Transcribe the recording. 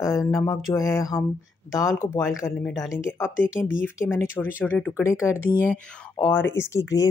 नमक जो है हम दाल को बॉईल करने में डालेंगे। अब देखें बीफ के मैंने छोटे छोटे टुकड़े कर दिए हैं और इसकी ग्रेस।